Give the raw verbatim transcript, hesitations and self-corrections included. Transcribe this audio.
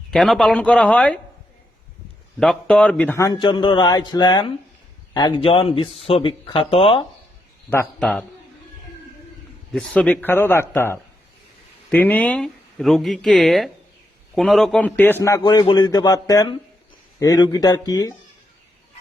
কেন পালন করা হয়? ডক্টর বিধানচন্দ্র রায় ছিলেন একজন বিশ্ববিখ্যাত ডাক্তার, বিশ্ববিখ্যাত ডাক্তার। তিনি রোগীকে কোনো রকম টেস্ট না করে বলে দিতে পারতেন এই রোগীটার কি।